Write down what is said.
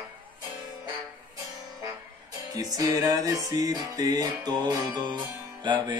Quisiera decirte todo, la verdad.